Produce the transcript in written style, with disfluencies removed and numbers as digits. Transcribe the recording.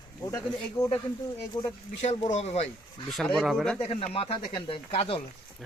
ওটা কিন্তু এই গরুটা বিশাল বড় হবে ভাই। বিশাল বড় হবে না? দেখেন না, মাথা দেখেন, দেখেন কাজল।